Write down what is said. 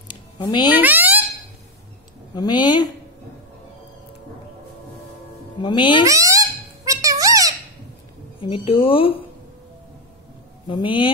Mummy mummy mummy Mittu mummy.